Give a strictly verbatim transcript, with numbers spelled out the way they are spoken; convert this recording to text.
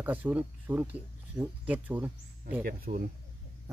ก็ศูนย์ศูนย์เจ็ดศูนย์ เจ็ดศูนย์